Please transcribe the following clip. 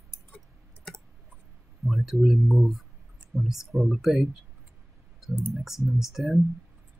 I want it to really move when we scroll the page. So maximum is 10.